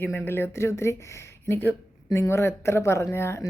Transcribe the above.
ണ്ടല്ലേ ഒത്തിരി ഒത്തിരി എനിക്ക് നിങ്ങൾ എത്ര പറഞ്ഞാൽ.